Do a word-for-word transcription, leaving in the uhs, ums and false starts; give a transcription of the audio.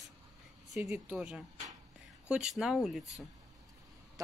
Сидит тоже. Хочет на улицу.